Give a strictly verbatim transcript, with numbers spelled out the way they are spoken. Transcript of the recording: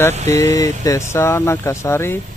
Di Desa Nagasari.